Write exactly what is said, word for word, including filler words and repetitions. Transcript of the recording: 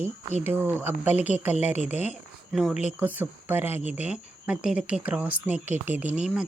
ಇದು ಅಬ್ಬಲಿಗೆ ಕಲರ್ ಇದೆ, ನೋಡಲಿಕ್ಕೂ ಸೂಪರ್ ಆಗಿದೆ. ಮತ್ತು ಇದಕ್ಕೆ ಕ್ರಾಸ್ ನೆಕ್ ಇಟ್ಟಿದ್ದೀನಿ. ಮತ್ತು.